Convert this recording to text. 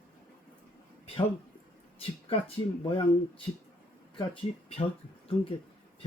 벽, 집같이 모양, 집같이 벽, 그러니까.